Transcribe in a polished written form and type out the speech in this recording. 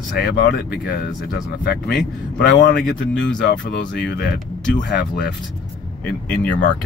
Say about it because it doesn't affect me, but I want to get the news out for those of you that do have Lyft in your market.